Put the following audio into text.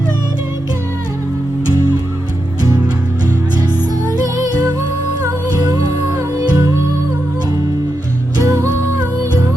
Just only you, you, you, you, you.